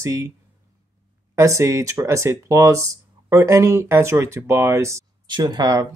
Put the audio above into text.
S8 or S8 Plus or any Android device should have.